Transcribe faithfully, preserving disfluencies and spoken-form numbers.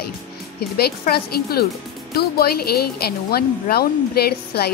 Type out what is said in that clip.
His breakfast include two boiled egg and one brown bread slice.